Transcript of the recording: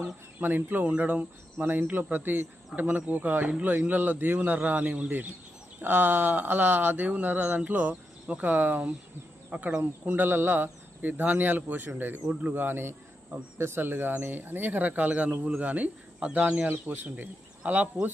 మన ఇంట్లో ఉండడం, మన ఇంట్లో ప్రతి అంటే మనకు ఒక ఇంట్లో ఇళ్ళల్లో దేవునర్ర అని ఉండేది. అలా ఆ దేవునర్ర దాంట్లో ఒక అక్కడ కుండలల్లో ఈ ధాన్యాలు పోసి ఉండేది. వడ్లు కానీ, పెసళ్ళు కానీ, అనేక రకాలుగా నువ్వులు కానీ ఆ ధాన్యాలు పోసి ఉండేది. అలా పోసి.